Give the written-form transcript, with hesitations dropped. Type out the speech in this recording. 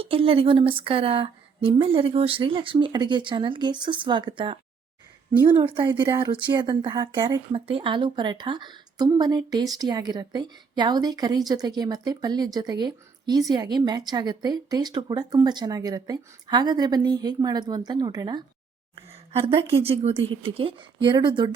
ಎಲ್ಲರಿಗೂ ನಮಸ್ಕಾರ. ನಿಮ್ಮೆಲ್ಲರಿಗೂ ಶ್ರೀಲಕ್ಷ್ಮಿ ಅಡುಗೆ ಚಾನಲ್ಗೆ ಸುಸ್ವಾಗತ. ನೀವು ನೋಡ್ತಾ ಇದ್ದೀರಾ ರುಚಿಯಾದಂತಹ ಕ್ಯಾರೆಟ್ ಮತ್ತು ಆಲೂ ಪರಾಠ. ತುಂಬಾ ಟೇಸ್ಟಿಯಾಗಿರುತ್ತೆ. ಯಾವುದೇ ಕರಿ ಜೊತೆಗೆ ಮತ್ತು ಪಲ್ಯದ ಜೊತೆಗೆ ಈಸಿಯಾಗಿ ಮ್ಯಾಚ್ ಆಗುತ್ತೆ. ಟೇಸ್ಟು ಕೂಡ ತುಂಬ ಚೆನ್ನಾಗಿರುತ್ತೆ. ಹಾಗಾದರೆ ಬನ್ನಿ, ಹೇಗೆ ಮಾಡೋದು ಅಂತ ನೋಡೋಣ. ಅರ್ಧ ಕೆಜಿ ಗೋಧಿ ಹಿಟ್ಟಿಗೆ 2 ದೊಡ್ಡ